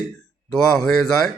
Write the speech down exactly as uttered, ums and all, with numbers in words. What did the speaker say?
ধোয়া হয়ে যায়।